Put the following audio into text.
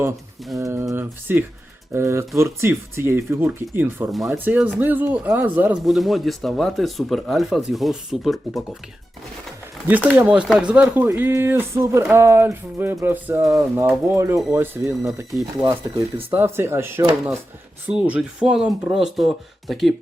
Всіх творців цієї фігурки інформація знизу, а зараз будемо діставати Супер Альфа з його супер упаковки. Дістаємо ось так зверху, і Супер Альф вибрався на волю. Ось він на такій пластиковій підставці. А що в нас служить фоном? Просто такий.